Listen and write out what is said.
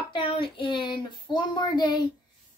Lockdown in 4 more days.